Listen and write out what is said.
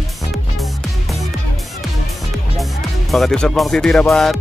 Apakah tim Serpong City dapat